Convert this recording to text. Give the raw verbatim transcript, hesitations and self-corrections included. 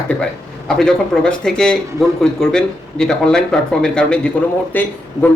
থাকতে পারে। আপনি যখন প্রবাস থেকে গোল্ড খরিদ করবেন, যেটা অনলাইন প্ল্যাটফর্মের কারণে যে কোনো মুহূর্তে গোল্ড।